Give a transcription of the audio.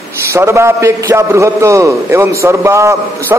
ସର୍ବାପେକ୍ଷା ବୃହତ ଏବଂ।